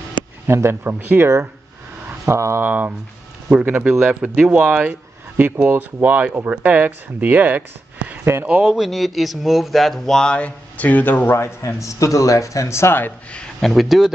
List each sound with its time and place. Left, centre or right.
0.5 s speech: right
0.8 s speech: right
2.2 s speech: right
2.6 s speech: right
3.8 s speech: centre
4.5 s speech: right
8.6 s speech: centre
10.3 s speech: left
11.3 s speech: left
13.6 s speech: centre